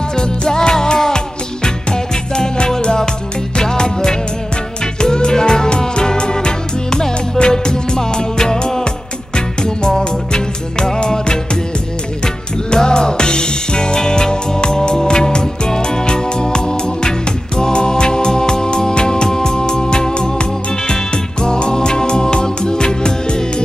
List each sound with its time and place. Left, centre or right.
0.2 s music: left
12.7 s music: left